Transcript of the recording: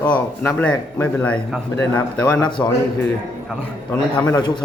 ก็นับแรกไม่เป็นไร ครับ ไม่ได้นับ แต่ว่านับสองนี่คือ ครับ ตอนนั้นทำให้เราชก